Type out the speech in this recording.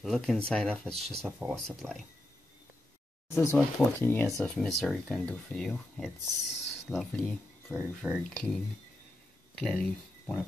Look inside of it's just a power supply. This is what 14 years of misery can do for you. It's lovely, very, very clean. Clearly one of